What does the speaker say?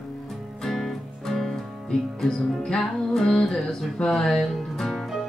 Because I'm cowardice refined.